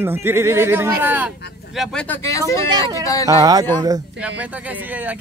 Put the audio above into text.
Le apuesto que ella sí le hubiera quitado el Ajá, con Le apuesto que sí.